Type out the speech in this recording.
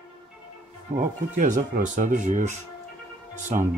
Ova kutija zapravo sadrži još sound.